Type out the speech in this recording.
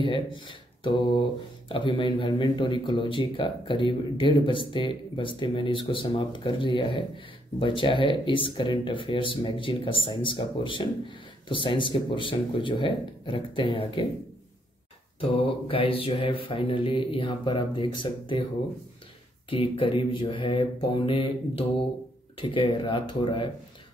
है। तो अभी मैं इन्वायरमेंट और इकोलॉजी का करीब 1:30 बजते बजते मैंने इसको समाप्त कर लिया है। बचा है इस current affairs magazine का साइंस का पोर्शन, तो साइंस के पोर्शन को जो है रखते हैं आगे। तो गाइस जो है फाइनली यहाँ पर आप देख सकते हो कि करीब जो है 1:45, ठीक है, रात हो रहा है।